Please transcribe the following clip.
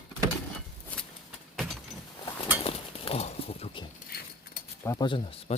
오케이, 오케이. 빠져나왔어.